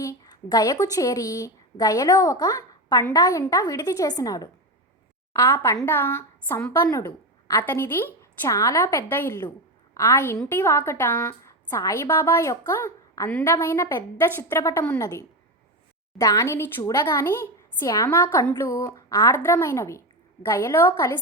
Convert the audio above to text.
గయకు చేరి గయలో ఒక పండా ఇంట విడిది చేసినాడు. ఆ పండా సంపన్నుడు. అతనిది చాలా పెద్ద ఇల్లు. ఆ ఇంటి వాకట సాయిబాబా యొక్క అందమైన పెద్ద చిత్రపటమున్నది. దానిని చూడగానే శ్యామ కండ్లు ఆర్ద్రమైనవి. గయలో కలిసి.